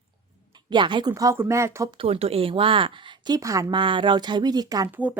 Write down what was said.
อยากให้คุณพ่อคุณแม่ทบทวนตัวเองว่าที่ผ่านมาเราใช้วิธีการพูด